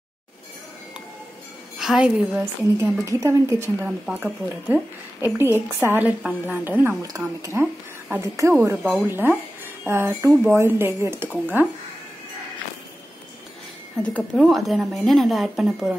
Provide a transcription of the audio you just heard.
Hi viewers, இன்றைக்கி நம்ம கீதாவின் கிச்சனில் நம்ம பார்க்க போகிறது எப்படி எக் சாலட் பண்ணலான்றது நான் உங்களுக்கு காமிக்கிறேன். அதுக்கு ஒரு பவுலில் 2 பாயில்டு எக் எடுத்துக்கோங்க. அதுக்கப்புறம் அதில் நம்ம என்னென்ன ஆட் பண்ண போகிறோம்.